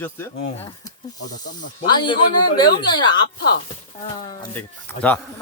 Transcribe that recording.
어. 아니 이거는 매운 게 아니라 아파. 안 되겠다. 자.